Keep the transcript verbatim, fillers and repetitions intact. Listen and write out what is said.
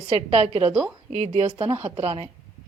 Set ಹಾಕಿರೋದು ಈ ದೇವಸ್ಥಾನ ಹತ್ರನೇ.